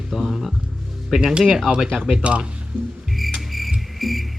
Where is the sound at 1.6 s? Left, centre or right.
Centre.